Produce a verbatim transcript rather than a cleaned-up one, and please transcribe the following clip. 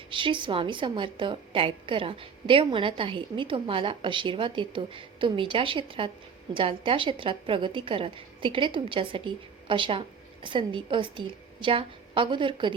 Shri Swami Samarth type करा. देव म्हणत आहे, मी तुम्हाला आशीर्वाद देतो. तुम्ही ज्या क्षेत्रात जाल त्या क्षेत्रात प्रगती कराल. तिकडे तुमच्यासाठी अशा संधी असतील ज्या अगोदर कधी.